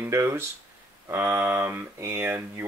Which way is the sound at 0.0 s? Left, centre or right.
Right.